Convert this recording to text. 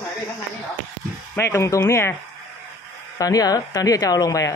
ไม่ตรงเนี้ย ตอนที่จะเอาลงไปอ่ะ